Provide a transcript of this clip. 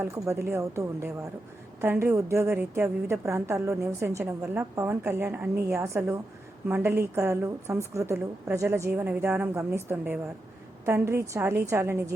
బదిలీ అవుతూ ఉండేవారు. తండ్రి ఉద్యోగరీత్యా వివిధ ప్రాంతాల్లో నివసించడం వల్ల పవన్ కళ్యాణ్ అన్ని యాసలు, మాండలికాలు, సంస్కృతులు, ప్రజల జీవన విధానం గమనిస్తుండేవారు. తండ్రి చాలీచాలని.